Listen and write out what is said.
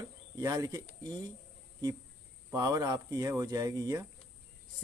यहाँ लिखिए ई की पावर आपकी है हो जाएगी यह।